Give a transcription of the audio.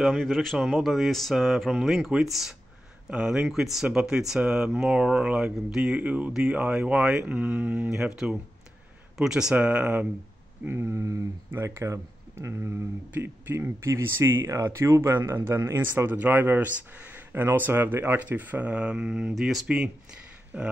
Omnidirectional model is from Linkwitz, but it's more like DIY. You have to purchase a PVC tube and then install the drivers, and also have the active DSP.